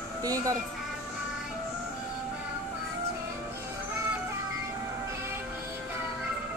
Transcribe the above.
Tingin ka rin.